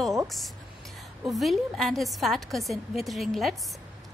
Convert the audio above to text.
Dogs, William and his fat cousin with ringlets.